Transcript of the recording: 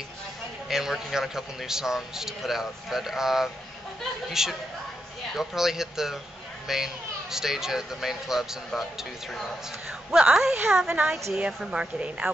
And working on a couple new songs to put out. But you'll probably hit the main stage at the main clubs in about 2-3 months. Well, I have an idea for marketing.